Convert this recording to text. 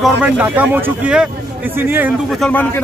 Government नाकाम हो चुकी है, इसीलिए हिंदू मुसलमान के।